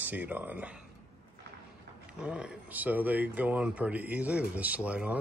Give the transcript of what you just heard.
Seat on. All right, so they go on pretty easy. They just slide on.